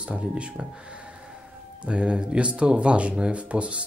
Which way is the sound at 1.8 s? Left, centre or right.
Right.